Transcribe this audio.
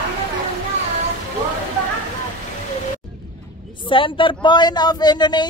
Center Point of Indonesia.